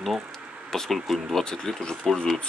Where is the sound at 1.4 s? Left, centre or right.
Centre.